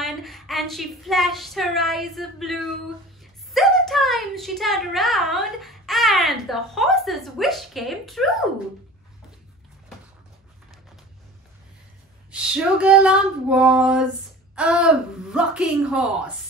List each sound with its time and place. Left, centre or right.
0.0 s a sound: centre
3.5 s a child's voice: centre
12.3 s a child's voice: centre